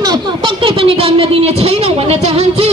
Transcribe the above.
पक्कै पनि गर्न दिने छैनौँ भन्न चाहन्छु।